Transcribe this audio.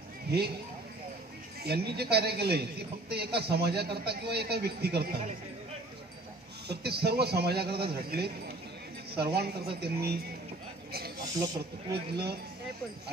हे यांनी जे कार्य केलंय ते फक्त एका समाजाकरता किंवा एका व्यक्तीकरता नाही, तर ते सर्व समाजाकरता झटले, सर्वांकरता त्यांनी आपलं कर्तृत्व दिलं.